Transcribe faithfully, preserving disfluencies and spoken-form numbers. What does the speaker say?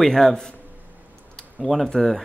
We have one of the